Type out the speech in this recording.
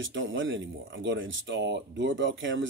Just don't want it anymore. I'm going to install doorbell cameras.